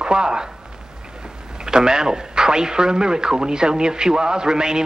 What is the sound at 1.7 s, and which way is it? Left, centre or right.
A man's voice, right.